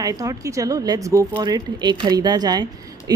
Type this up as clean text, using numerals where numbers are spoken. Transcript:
I thought कि चलो let's go for it, एक ख़रीदा जाए।